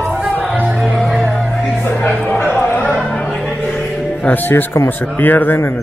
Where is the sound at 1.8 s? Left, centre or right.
Left.